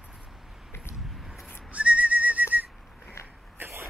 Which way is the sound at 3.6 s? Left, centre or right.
Right.